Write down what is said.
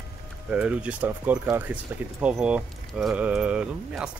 Ludzie stoją w korkach, jest to takie typowo no, miasto.